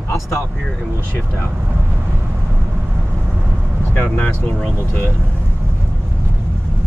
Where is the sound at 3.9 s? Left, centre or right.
Left.